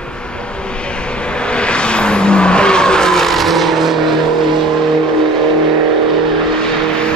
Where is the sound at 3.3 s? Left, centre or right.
Centre.